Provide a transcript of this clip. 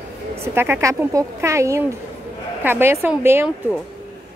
Você tá com a capa um pouco caindo. Cabanha São Bento.